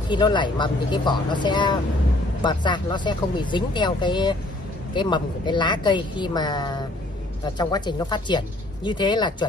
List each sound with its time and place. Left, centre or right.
0.1 s a woman's voice: centre